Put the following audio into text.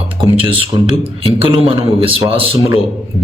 జ్ఞాపకం చేసుకుంటూ ఇంకను మనము విశ్వాసములో.